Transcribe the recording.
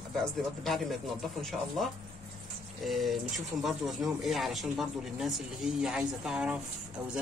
قصدي بعد ما يتنضفوا ان شاء الله نشوفهم برضو وزنهم إيه، علشان برضو للناس اللي هي عايزه تعرف أوزان.